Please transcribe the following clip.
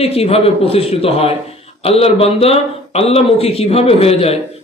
কিভাবে প্রতিষ্ঠিত হয়, আল্লাহর বান্দা আল্লাহমুখী কিভাবে হয়ে যায়।